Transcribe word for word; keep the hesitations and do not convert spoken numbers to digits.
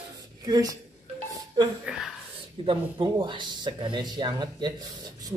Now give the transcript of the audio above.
Guys. Kita mukbang, wah segane sanget ya.